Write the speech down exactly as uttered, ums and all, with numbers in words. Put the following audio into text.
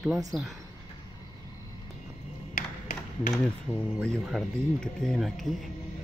Plaza. Miren su bello jardín que tienen aquí.